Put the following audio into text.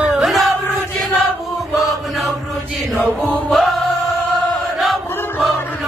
Buno oburuki n'obubwo, buno oburuki n'obubwo, n'obubwo.